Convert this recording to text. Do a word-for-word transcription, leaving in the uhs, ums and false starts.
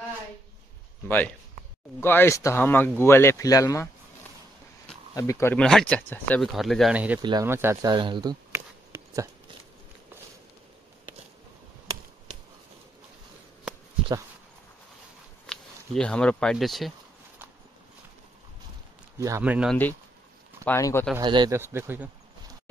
Bye. Guys तो हम गुवाले फिलहाल में अभी करीबन हट चा चा अभी घर ले जाने हेरे फिलहाल में चार चार हेल तू चा चा। ये हमारो पाइडे छे, ये हमारे नदी पानी कतरा भा जाए देखो।